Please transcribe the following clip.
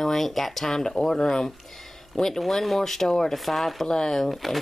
I ain't got time to order them. Went to one more store, to Five Below, and